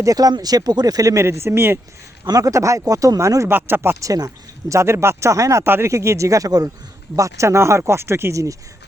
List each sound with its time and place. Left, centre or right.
0.0 s speech: right
1.2 s speech: right
2.2 s speech: right
3.5 s speech: right
4.0 s speech: right
4.7 s speech: right